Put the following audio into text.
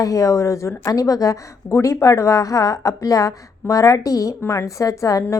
आहे आवर्जून. आणि बघा, गुढीपाडवा हा आपल्या मराठी माणसाचा.